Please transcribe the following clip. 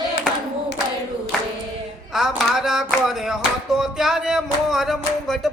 બનવું પડ્યું રે. આ મારા ઘરે હતો ત્યારે મોર મુંગટ.